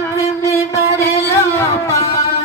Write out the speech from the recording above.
में भर लो।